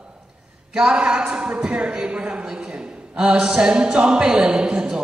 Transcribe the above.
God had to prepare Abraham Lincoln. 神装备了林肯总。